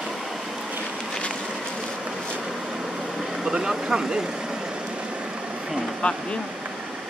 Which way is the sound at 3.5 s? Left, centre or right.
Centre.